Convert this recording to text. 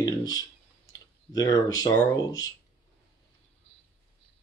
There are sorrows.